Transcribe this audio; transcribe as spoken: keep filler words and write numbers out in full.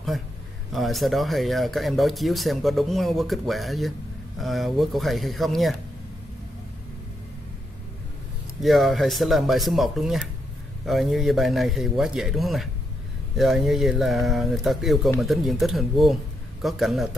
Ha. À, sau đó thì các em đối chiếu xem có đúng với kết quả với, à, với của thầy hay không nha. Giờ thầy sẽ làm bài số một luôn nha. Rồi như vậy bài này thì quá dễ đúng không nè. Rồi như vậy là người ta yêu cầu mình tính diện tích hình vuông có cạnh là.